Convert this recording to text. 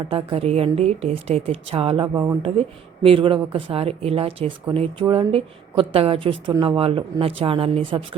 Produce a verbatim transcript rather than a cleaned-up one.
Curry అండి. Taste అయితే చాలా బాగుంటుంది. మీరు కూడా ఒకసారి ఇలా చేసుకొని చూడండి. కొత్తగా చూస్తున్న వాళ్ళు నా ఛానల్ని సబ్స్క్రైబ్.